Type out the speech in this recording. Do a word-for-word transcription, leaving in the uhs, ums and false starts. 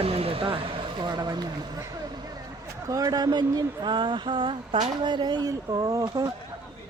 ഉണ്ട് കേട്ടോ, കോടമഞ്ഞാണ്. കോടമഞ്ഞിൻ ആഹാ താഴ്വരയിൽ ഓഹോ.